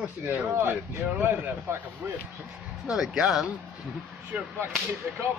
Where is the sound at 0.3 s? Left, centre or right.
Right.